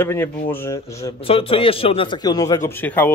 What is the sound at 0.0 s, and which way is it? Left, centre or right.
A man's voice, centre.